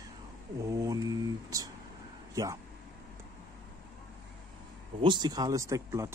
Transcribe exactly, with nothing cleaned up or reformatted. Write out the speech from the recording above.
Und ja, rustikales Deckblatt.